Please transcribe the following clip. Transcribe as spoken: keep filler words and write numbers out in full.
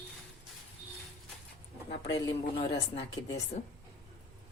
આપણે લીંબુનો રસ નાખી દઈશું.